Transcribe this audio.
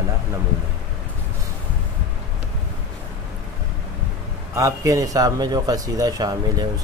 नमूना है। आपके निसाब में जो कसीदा शामिल है उस।